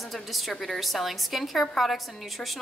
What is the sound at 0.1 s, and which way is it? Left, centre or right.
A woman's voice, centre.